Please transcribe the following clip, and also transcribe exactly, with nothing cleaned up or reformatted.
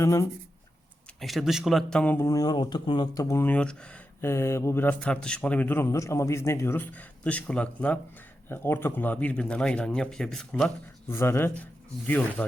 İşte dış kulakta mı bulunuyor, orta kulakta bulunuyor. Ee, bu biraz tartışmalı bir durumdur. Ama biz ne diyoruz? Dış kulakla orta kulağı birbirinden ayıran yapıya biz kulak zarı diyoruz.